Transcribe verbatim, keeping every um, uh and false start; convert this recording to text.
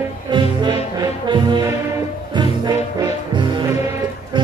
(no speech)